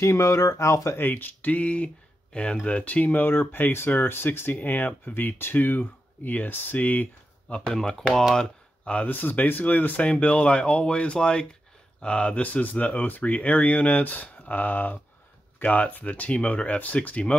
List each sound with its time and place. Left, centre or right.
0.0 s speech: left
0.9 s speech: left
7.5 s speech: centre
8.4 s speech: left